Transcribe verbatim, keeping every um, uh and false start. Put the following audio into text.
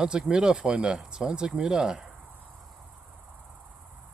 zwanzig Meter, Freunde, zwanzig Meter.